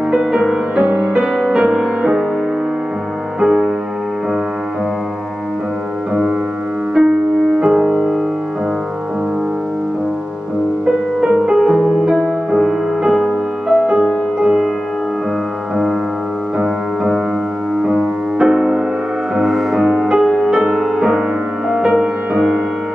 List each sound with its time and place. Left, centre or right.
0.1 s music: centre
3.3 s music: centre
7.0 s music: centre
11.1 s music: centre
14.4 s music: centre
16.5 s piano: centre
17.8 s music: centre
20.7 s music: centre
21.0 s music: centre